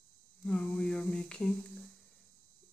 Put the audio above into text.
Now we are making.